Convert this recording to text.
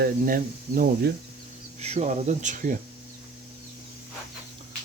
Nem ne oluyor? Şu aradan çıkıyor.